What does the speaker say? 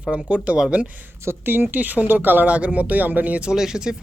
Farm করতে পারবেন। So তিনটি সুন্দর কালার আগের মতোই আমরা নিয়ে চলে এসেছি।